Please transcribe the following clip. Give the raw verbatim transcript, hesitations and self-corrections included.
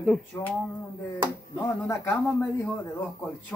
Colchón de... No, en una cama me dijo, de dos colchones.